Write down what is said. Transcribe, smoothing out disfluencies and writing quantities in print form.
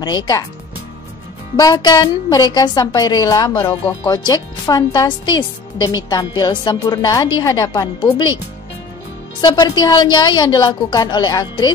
Mereka. Bahkan mereka sampai rela merogoh kocek fantastis demi tampil sempurna di hadapan publik. Seperti halnya yang dilakukan oleh aktris